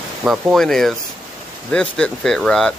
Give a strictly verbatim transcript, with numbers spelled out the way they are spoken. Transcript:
My point is, this didn't fit right.